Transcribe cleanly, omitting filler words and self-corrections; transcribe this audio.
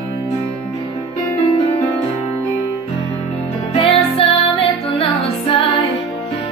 O pensamento não sai.